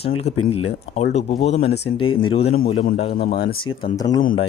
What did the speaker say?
പ്രശ്നങ്ങൾക്ക് പിന്നിൽ അവളുടെ ഉപബോധ മനസ്സിന്റെ നിരോധനം മൂലമുണ്ടാകുന്ന മാനസിക തന്ത്രങ്ങളും ഉണ്ടായി.